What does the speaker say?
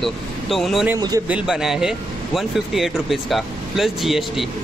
तो उन्होंने मुझे बिल बनाया है 158 रुपीज़ का प्लस GST।